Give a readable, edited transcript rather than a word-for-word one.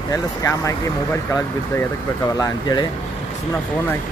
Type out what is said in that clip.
ಎಲ್ಲ ಸ್ಕ್ಯಾಮ್ ಆಗಿ ಮೊಬೈಲ್ ಕೆಳಗೆ ಬಿದ್ದ ಎದಕ್ಕೆ ಬೇಕಾವಲ್ಲ ಅಂತೇಳಿ ಸುಮ್ಮನೆ ಫೋನ್.